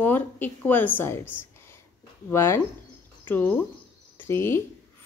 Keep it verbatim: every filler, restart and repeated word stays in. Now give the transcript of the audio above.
Four equal sides. One, two, three,